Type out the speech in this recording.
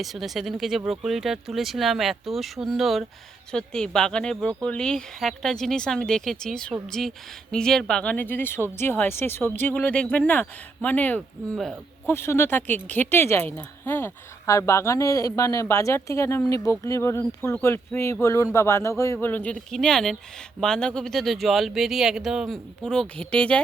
সুন্দর। সেদিনকে যে ব্রোকলিটা তুলেছিলাম এত সুন্দর, সত্যি বাগানের ব্রোকলি একটা জিনিস আমি দেখেছি, সবজি নিজের বাগানে যদি সবজি হয় সেই সবজিগুলো দেখবেন না মানে খুব সুন্দর থাকে, ঘেটে যায় না। হ্যাঁ, আর বাগানে মানে বাজার থেকে আপনি ব্রোকলি বলুন, ফুলকপি বলুন বা বাঁধাকপি বলুন, যদি কিনে আনেন, বাঁধাকপিতে তো জল বেরিয়ে একদম পুরো ঘেটে যায়।